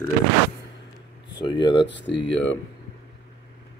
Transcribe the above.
So yeah, that's the.